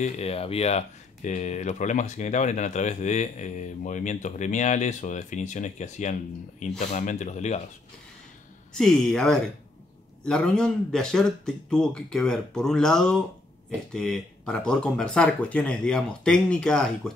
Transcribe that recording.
Había los problemas que se generaban eran a través de movimientos gremiales o definiciones que hacían internamente los delegados. Sí, a ver, la reunión de ayer tuvo que ver, por un lado, para poder conversar cuestiones, digamos, técnicas y cuestiones.